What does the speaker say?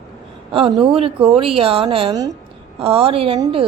100 கோடியான 62.